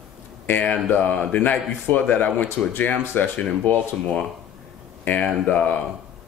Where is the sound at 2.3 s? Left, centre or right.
Left.